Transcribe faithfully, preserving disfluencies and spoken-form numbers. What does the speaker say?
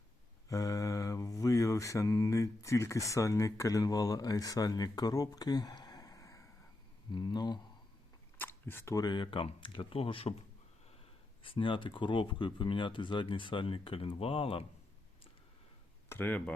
Е, виявився не тільки сальник коленвала, а й сальник коробки. Ну, історія яка? Для того, щоб зняти коробку і поміняти задній сальник коленвала, треба.